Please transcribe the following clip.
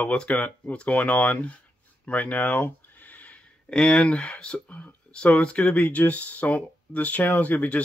What's going on right now. And so it's gonna be just, so this channel is gonna be just